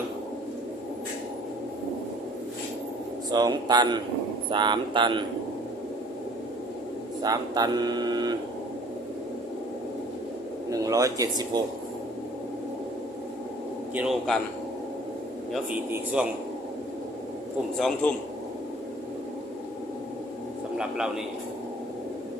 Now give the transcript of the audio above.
2 ตัน 3 ตัน 3 ตัน 176 กิโลกรัม เดี๋ยวฟีดอีกช่วงทุ่ม 2 ทุ่ม สำหรับเรานี่